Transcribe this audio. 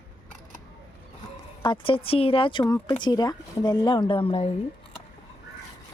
പച്ചച്ചീര, ചുമപ്പ് ചീര ഇതെല്ലാം ഉണ്ട് നമ്മുടെ കയ്യിൽ.